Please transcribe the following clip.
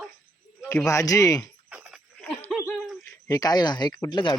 की भाजी? हे काय, हे कुठलं झाड?